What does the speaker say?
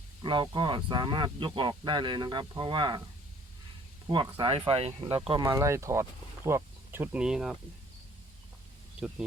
เราก็สามารถยกออกได้เลยนะครับ เพราะว่า พวกสายไฟเราก็มาไล่ถอดพวกชุดนี้นะครับ ชุดนี้